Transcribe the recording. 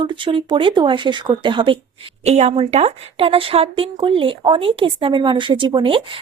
শরীফ পড়ে দোয়া শেষ করতে হবে। এই আমলটা টানা 7 দিন করলে অনেক ইসলামের মানুষের জীবনে